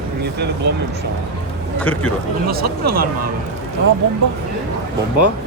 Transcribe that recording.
İngiltere'de bulamıyorum şu an. 40 euro. Bunu da satmıyorlar mı abi? Aa, bomba. Bomba.